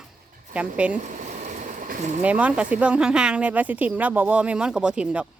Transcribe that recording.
จำเป็น แม่มอนก็สิเบิ่งห่างๆเนี่ยว่าสิทิมแล้วบ่แม่มอนก็บ่ทิมดอก